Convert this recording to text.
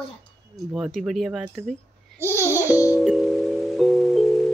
बहुत ही बढ़िया बात है भाई।